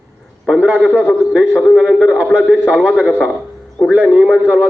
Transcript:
15 ऑगस्टला देश स्वतंत्र झाल्यानंतर आपला देश चालवायचा कसा, कुठल्या नियमाने चालवायचा.